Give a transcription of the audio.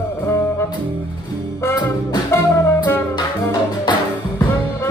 (no speech)